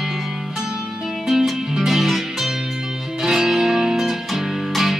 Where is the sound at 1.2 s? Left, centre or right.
Centre.